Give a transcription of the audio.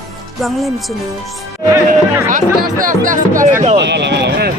Bangla MC news. আস্তে আস্তে আস্তে আস্তে।